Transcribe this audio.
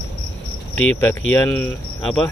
Di bagian apa?